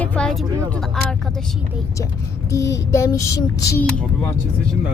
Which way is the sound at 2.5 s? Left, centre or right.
Centre.